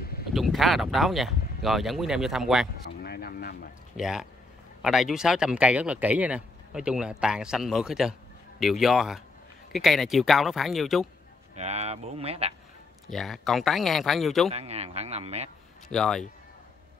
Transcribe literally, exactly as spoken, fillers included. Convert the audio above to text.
Nói chung khá là độc đáo nha. Rồi dẫn quý anh em vô tham quan. Còn nay năm năm rồi. Dạ. Ở đây chú Sáu chăm cây rất là kỹ nha nè. Nói chung là tàn xanh mượt hết trơn. Đều do hả? Cái cây này chiều cao nó khoảng nhiêu chú? Dạ bốn mét ạ. À. Dạ, còn tán ngang khoảng nhiêu chú? Tán ngang khoảng năm mét. Rồi.